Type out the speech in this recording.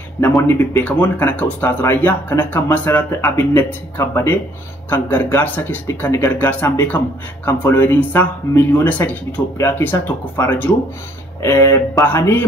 Namoonni bebbeekamoon kan akka Ustaaz Raayyaa, kan akka Masarat Abinnet Kabbadee, kan gargaarsa keessatti kan gargaarsaan beekamu, kan followeriinsaa miliyoona 3 Itoophiyaa keessaa tokkoffaarra jiru bahanii.